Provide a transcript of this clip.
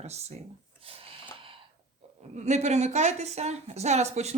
Красиво. Не перемикайтеся, зараз почну.